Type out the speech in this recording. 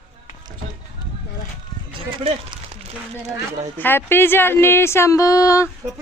Happy journey Shambhu.